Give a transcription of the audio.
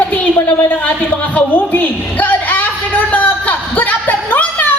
Batiin mo naman ang ating mga kawubi. Good afternoon, mga.